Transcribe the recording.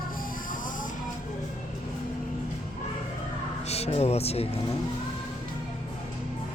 সব আছে এখানে।